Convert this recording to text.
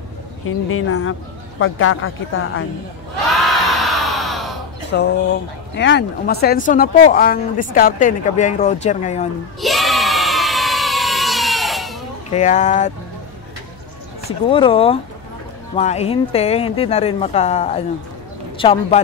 Hindi na pagkakakitaan. So, ayan, umasenso na po ang diskarte ni Kabiyaheng Roger ngayon. Kaya, siguro, mga ihinte, hindi na rin maka, chamba.